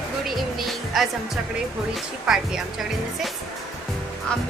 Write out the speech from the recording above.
Good evening. आज आमच्याकडे होळीची party. आमच्याकडे इन the sense.